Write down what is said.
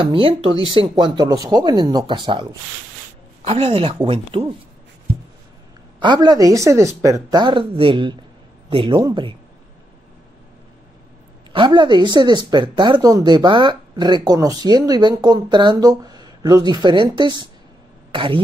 Dice en cuanto a los jóvenes no casados. Habla de la juventud. Habla de ese despertar del hombre. Habla de ese despertar donde va reconociendo y va encontrando los diferentes carismas.